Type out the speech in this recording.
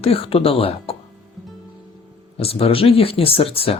Тих, хто далеко. Збережи їхні серця.